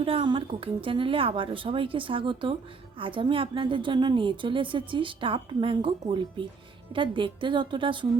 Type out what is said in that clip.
আমার কুকিং চ্যানেলে আবারও সবাইকে স্বাগত। আজ আমি আপনাদের জন্য নিয়ে চলে এসেছি স্টাফড ম্যাঙ্গো কুলফি। এটা দেখতে যতটা সুন্দর।